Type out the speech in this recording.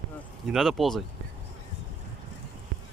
Не надо ползать.